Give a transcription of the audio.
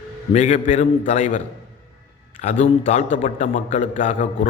மிக பெரும் தலைவர். அதுவும் தாழ்த்தப்பட்ட மக்களுக்காக.